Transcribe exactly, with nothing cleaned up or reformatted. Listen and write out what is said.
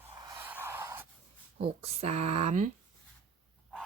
หกสาม